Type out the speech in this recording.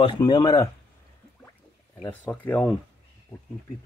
Gosto mesmo era só criar um pouquinho de.